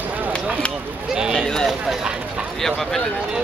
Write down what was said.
Sí.